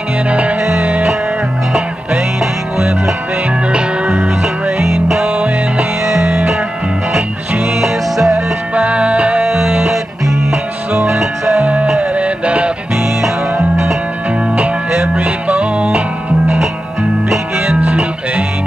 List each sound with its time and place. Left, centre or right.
0.3 s music: right
3.7 s music: right
7.8 s music: centre
8.7 s music: right
15.1 s music: right
17.3 s music: centre